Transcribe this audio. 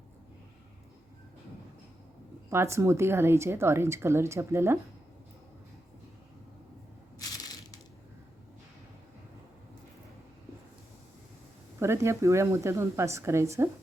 5 मोती घालायचे आहेत ऑरेंज कलरचे आपल्याला. परत ह्या पिवळ्या मोत्यातून पास करायचं.